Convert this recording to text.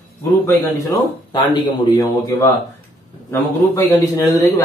Group by கண்டிஷனும் தாண்டிக்க முடியும். ஓகேவா? நம்ம group by condition எழுதுறதுக்கு.